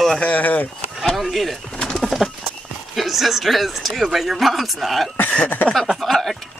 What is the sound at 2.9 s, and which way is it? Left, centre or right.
Speech, centre.